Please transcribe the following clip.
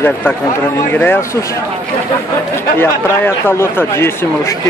Deve estar comprando ingressos. E a praia está lotadíssima, os